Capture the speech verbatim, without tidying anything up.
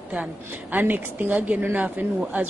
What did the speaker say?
And next thing again, you have to know as.